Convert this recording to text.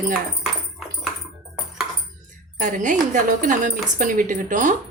பாருங்க, இந்த அளவுக்கு நம்ம மிக்ஸ் பண்ணி விட்டுக்கிட்டோம்.